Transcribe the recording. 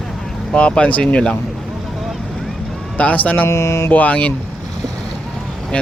Mapapansin nyo lang. Taas na ng buhangin.